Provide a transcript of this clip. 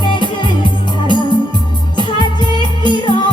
맺은 사랑 찾을 길.